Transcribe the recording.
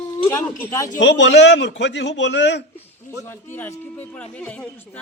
કેમ કીધા છે? હું બોલે મૂર્ખોજી, હું બોલે? તું શાંતિ રાજકી ભાઈ, પણ અમે નહીં પૂછતા.